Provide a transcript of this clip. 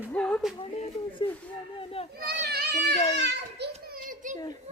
โอ้โหคุณพ่อเนี่ยดูสิเนี่ยเนี่ยเนี่ยมันใหญ่